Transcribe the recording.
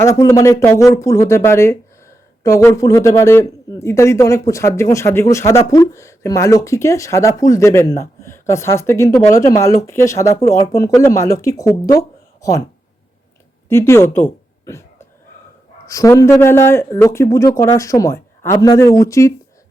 সাদা ফুল মানে টগর ফুল হতে পারে, টগর ফুল হতে পারে ইত্যাদিতে অনেক যেগুলো সাদা ফুল, মা লক্ষ্মীকে সাদা ফুল দেবেন না। কারণ শাস্ত্রে কিন্তু বলা হচ্ছে মা লক্ষ্মীকে সাদা ফুল অর্পণ করলে মা লক্ষ্মী ক্ষুব্ধ হন। তৃতীয়ত, সন্ধেবেলায় লক্ষ্মী পুজো করার সময় আপনাদের উচিত